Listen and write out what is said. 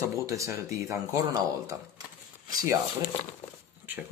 Brutta e servita ancora una volta. Si apre, c'è.